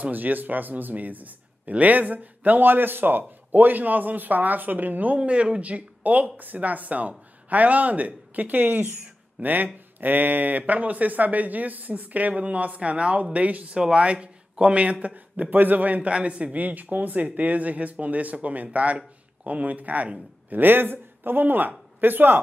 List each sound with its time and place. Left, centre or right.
0.0 s a man's voice: right
16.5 s a man's voice: right